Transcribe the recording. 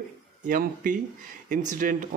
MP incident.